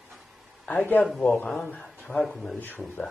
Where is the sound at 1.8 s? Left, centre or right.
Centre.